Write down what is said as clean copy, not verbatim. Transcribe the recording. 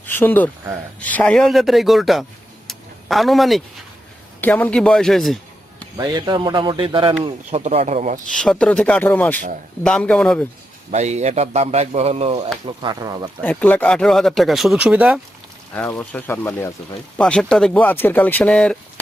সুন্দর। হ্যাঁ। শাহিওয়াল জাতের এই গরুটা আনুমানিক কেমন কি বয়স হয়েছে? ভাই, এটা মোটামুটি ধরেন 17-18 মাস। 17 থেকে 18 মাস। হ্যাঁ। দাম কেমন হবে? ভাই, এটার দাম রাখবো হলো 1,18,000 টাকা। 1,18,000 টাকা। সুযোগ সুবিধা? হ্যাঁ, অবশ্যই সম্মানই আছে ভাই। পাশেরটা দেখবো আজকের কালেকশনের।